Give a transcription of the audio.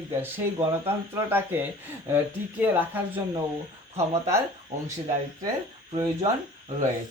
সেই গণতন্ত্রটাকে টিকিয়ে রাখার জন্য ক্ষমতার অংশীদারিত্বের প্রয়োজন রয়েছে।